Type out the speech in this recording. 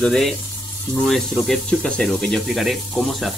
De nuestro ketchup casero, que yo explicaré cómo se hace.